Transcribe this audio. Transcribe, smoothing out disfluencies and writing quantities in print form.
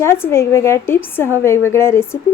अशाच वेगवेगळ्या टिप्ससह वेगवेगळ्या रेसिपी.